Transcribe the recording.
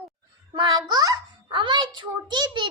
মা গো, আমায় ছুটি।